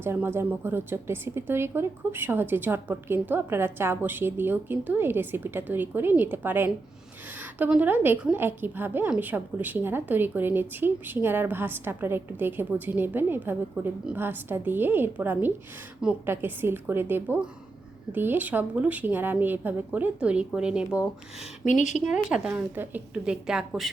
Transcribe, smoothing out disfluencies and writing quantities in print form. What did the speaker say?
মজার মজার মুখরোচক রেসিপি তৈরি করে খুব সহজে ঝটপট কিন্তু আপনারা চা বসিয়ে দিয়েও কিন্তু এই রেসিপিটা তৈরি করে নিতে পারেন। তো বন্ধুরা দেখুন, একইভাবে আমি সবগুলো সিঙ্গারা তৈরি করে নিচ্ছি। সিঙ্গারার ভাঁজটা আপনারা একটু দেখে বুঝে নেবেন। এভাবে করে ভাঁজটা দিয়ে এরপর আমি মুখটাকে সিল করে দেব। দিয়ে সবগুলো সিঙ্গারা আমি এভাবে করে তৈরি করে নেব। মিনি সিঙ্গারা সাধারণত একটু দেখতে আকর্ষণীয়।